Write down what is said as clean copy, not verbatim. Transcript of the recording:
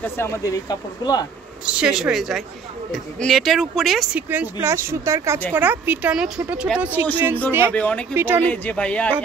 কাছে আমাদের এই কাপড়গুলো শেষ হয়ে যায়। নেটের উপরে সিকোয়েন্স প্লাস সুতার কাজ করা, পিটানো ছোট ছোট সিকোয়েন্স দিয়ে অনেকে বলে যে ভাইয়া।